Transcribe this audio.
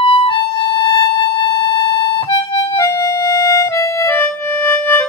(no speech)